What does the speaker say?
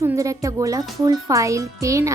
সুন্দর একটা গোলাপ ফুল, ফাইল, পেন।